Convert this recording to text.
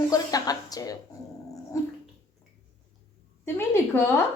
করে তাকাচ্ছে। তুমি লিখো।